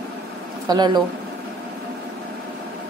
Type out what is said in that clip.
Colour लो।